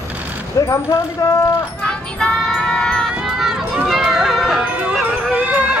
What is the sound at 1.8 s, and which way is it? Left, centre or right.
Music, centre.